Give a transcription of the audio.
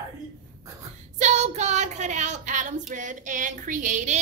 So God cut out Adam's rib and created.